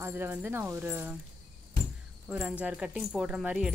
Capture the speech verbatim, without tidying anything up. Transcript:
அதில் வந்து நான் ஒரு ஒரு அஞ்சாறு கட்டிங் போடுற மாதிரி.